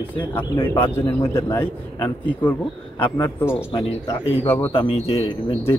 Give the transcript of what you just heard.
আপনি ওই 5 জনের মধ্যে নাই, আমি কি করব? আপনার তো মানে এই বাবদ আমি যে যে